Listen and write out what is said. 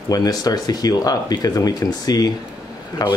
When this starts to heal up, because then we can see how